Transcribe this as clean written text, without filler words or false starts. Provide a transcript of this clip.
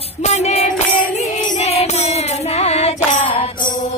મને મેલીને દૂર ના જાતો.